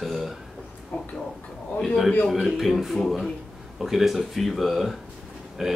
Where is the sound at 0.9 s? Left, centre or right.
Left.